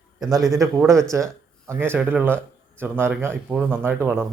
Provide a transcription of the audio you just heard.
എന്നാൽ ഇതിന്റെ കൂടെ വെച്ച അങ്ങേ സൈഡിലുള്ള ചെറുനാരങ്ങ ഇപ്പോഴും നന്നായിട്ട് വളർന്നു.